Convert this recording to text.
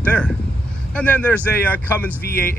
There. And then there's a Cummins V8.